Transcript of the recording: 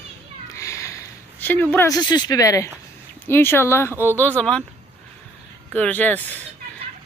Şimdi burası süs biberi. İnşallah olduğu zaman göreceğiz.